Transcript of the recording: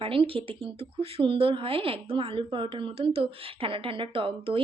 পারেন, খেতে কিন্তু খুব সুন্দর হয়, একদম আলুর পরোটার মতন। তো ঠান্ডা ঠান্ডা টক দই।